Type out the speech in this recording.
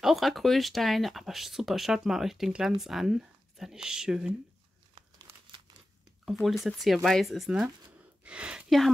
Auch Acrylsteine, aber super, schaut mal euch den Glanz an. Ist das nicht schön? Obwohl das jetzt hier weiß ist, ne? Hier haben